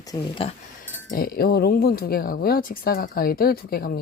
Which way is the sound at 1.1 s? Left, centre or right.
Left.